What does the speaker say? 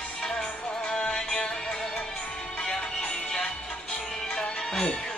Namanya yang jatuh cinta. Ay.